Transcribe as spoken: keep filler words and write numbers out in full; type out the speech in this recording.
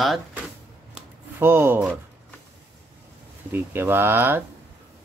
Four, three के बाद।